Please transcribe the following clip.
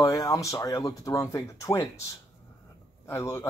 I'm sorry, I looked at the wrong thing. The Twins. I